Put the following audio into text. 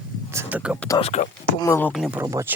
Це така пташка, помилок не пробачає.